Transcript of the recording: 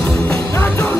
I don't.